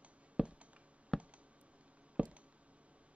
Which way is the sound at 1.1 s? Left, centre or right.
Centre.